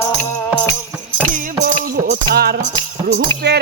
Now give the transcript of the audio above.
কি বলবো তার রূপের।